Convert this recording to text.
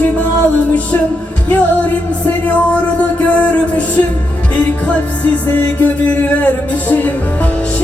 Almışım, yarim seni orada görmüşüm, bir kalp size gönül vermişim.